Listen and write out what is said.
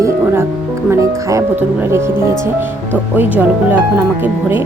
ওরা মানে খায়া বোতলগুলো রেখে দিয়েছে, তো ওই জলগুলো এখন আমাকে ভরে।